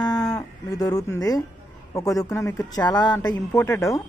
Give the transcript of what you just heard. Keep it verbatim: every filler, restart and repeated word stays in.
మీకు దొరుకుతుంది. ఒక దుక్కున మీకు చాలా అంటే ఇంపోర్టెడ్.